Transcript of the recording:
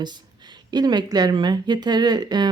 İlmeklerimi yeteri.